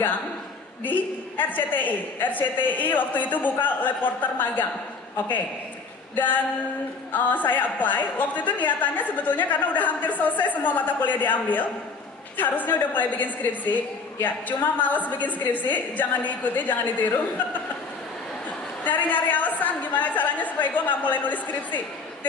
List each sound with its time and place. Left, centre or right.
0.8 s a man's voice: left
6.1 s a man's voice: left
18.9 s a man's voice: centre